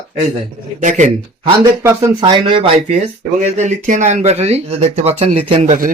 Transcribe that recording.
এই যে দেখেন 100% sine wave IPS এবং এই যে lithium ion battery, দেখতে পাচ্ছেন লিথিয়াম ব্যাটারি।